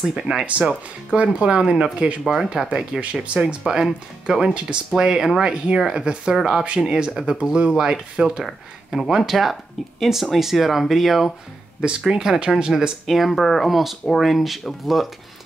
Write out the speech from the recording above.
Sleep at night. So go ahead and pull down the notification bar and tap that gear-shaped settings button. Go into display, and right here, the third option is the blue light filter. And one tap, you instantly see that on video. The screen kind of turns into this amber, almost orange look.